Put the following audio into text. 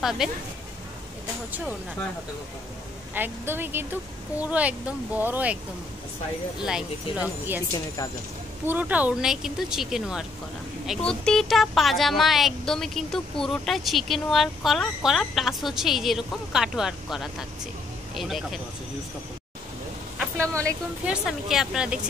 পাবেন। এটা হচ্ছে ওড়নাটা, একদমই কিন্তু পুরো একদম বড় একদম লাইন লক, পুরোটা ওড়নায় কিন্তু চিকেন ওয়ার্ক করা। প্রতিটা পাজামা একদমই কিন্তু পুরোটা চিকেন ওয়ার্ক করা, প্লাস হচ্ছে এই যে এরকম কাট ওয়ার্ক করা থাকছে। এই দেখেন। আসসালামু আলাইকুম ফিয়ার্স, আমি কে আপনারা দেখছেন।